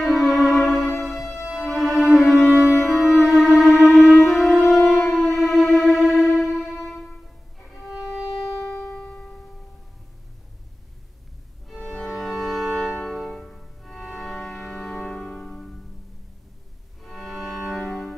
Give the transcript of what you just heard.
(no speech)